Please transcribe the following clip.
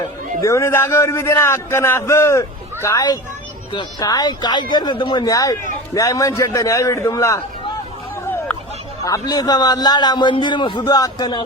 देवने जागेवर बी ते ना हक्क ना असं काय काय काय करतो तुम्ही? न्याय न्याय मन न्याय भेट तुम्हाला. आपली समाज लाडा मंदिर मग सुद्धा हक्क ना.